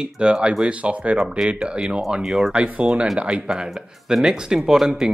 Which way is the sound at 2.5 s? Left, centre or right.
Right.